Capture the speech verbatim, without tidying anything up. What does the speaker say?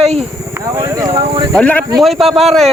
Ang laki buhay pa pare.